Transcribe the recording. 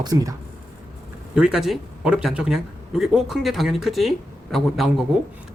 없습니다. 여기까지 어렵지 않죠? 그냥 여기 오, 큰 게 당연히 크지 라고 나온 거고.